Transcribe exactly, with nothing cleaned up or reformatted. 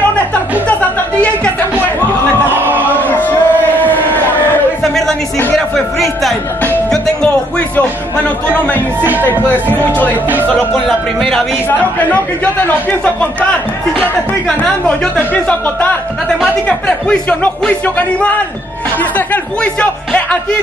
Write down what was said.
Estar juntas hasta el día en que se muera. ¿Y dónde está la Esa mierda ni siquiera fue freestyle. Yo tengo juicio, mano, tú no me incitas y puedo decir mucho de ti solo con la primera vista. Claro que no, que yo te lo pienso contar. Si ya te estoy ganando, yo te pienso acotar. La temática es prejuicio, no juicio, caníbal. Y ese es el juicio, es aquí.